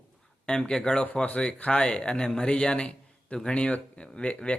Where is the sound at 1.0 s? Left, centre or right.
Left.